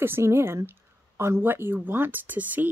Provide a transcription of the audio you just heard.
Focusing in on what you want to see.